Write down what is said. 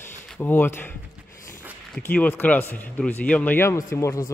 Вот. Такі от красень, друзі. Є в наявності, можна.